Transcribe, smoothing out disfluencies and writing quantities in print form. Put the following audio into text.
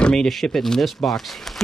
For me to ship it in this box